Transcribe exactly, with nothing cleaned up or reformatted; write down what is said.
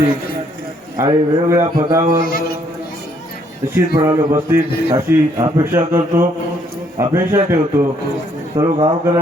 आणि वेगवेगळ्या पदावर निश्चितपणाने बसतील अशी अपेक्षा करतो, अपेक्षा ठेवतो. सर्व गावकऱ्यांना.